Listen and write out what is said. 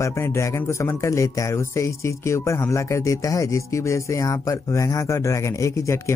पर अपने ड्रैगन को समन कर लेता है और उससे इस चीज के ऊपर हमला कर देता है, जिसकी वजह से यहाँ पर वैंगा का ड्रैगन एक ही झटके।